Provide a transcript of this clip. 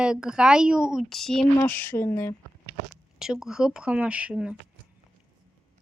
Граю у ці машини. Цю гру про машини.